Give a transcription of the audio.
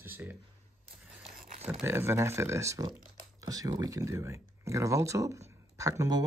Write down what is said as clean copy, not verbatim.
To see it. It's a bit of an effort this, but let's see what we can do, eh? You got a Voltorb, pack number 1.